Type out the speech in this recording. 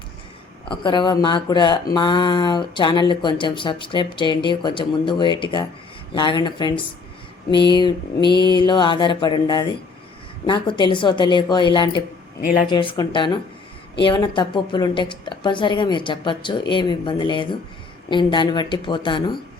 ఒకరవ మాకు కూడా మా ఛానల్ని కొంచెం సబ్స్క్రైబ్ చేయండి, కొంచెం ముందు పోయేట్టుగా లాగండి ఫ్రెండ్స్. మీలో ఆధారపడి ఉండాలి. నాకు తెలుసో తెలియకో ఇలా చేసుకుంటాను. ఏమైనా తప్పు ఒప్పులు ఉంటే తప్పనిసరిగా మీరు చెప్పచ్చు, ఏమి ఇబ్బంది లేదు, నేను దాన్ని బట్టి పోతాను.